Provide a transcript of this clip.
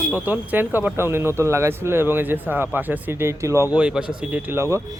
নতুন চেন কভারটা উনি নতুন লাগাইছিল এবং এই যে পাশে CD80 logo, এই পাশে CD80 logo.